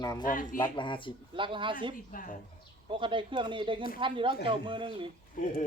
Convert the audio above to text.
น้ำว่าลักละ50 ลักละ50 บาท โอ้คันได้เครื่องนี่ได้เงินพันอยู่แล้วเจ้ามือนึงนี่